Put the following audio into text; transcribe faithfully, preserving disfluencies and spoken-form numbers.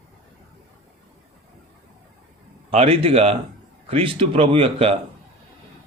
ఆ రీతిగా క్రీస్తు ప్రభు యొక్క.